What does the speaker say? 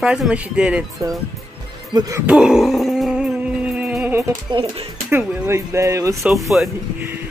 Surprisingly, she did it, so. Boom! It went like that. It was so funny.